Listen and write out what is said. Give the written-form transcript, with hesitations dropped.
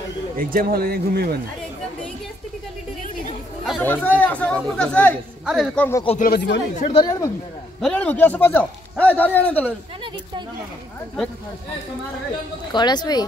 Exam ହଲରେ ଯାଇ ଘୁମିବନି। ଆସ ବସ, ଆସ ଉପରକୁ ଆସ। ଆରେ କଣ କହୁଥିଲ ବା ଯିବନି? ସେଠୁ ଧରି ଆଣିବ କି? ଧରି ଆଣିବ କି? ଆସ ବସ। ଏ ଧରି ଆଣ ତାହେଲେ। କୈଳାସ ଭାଇ।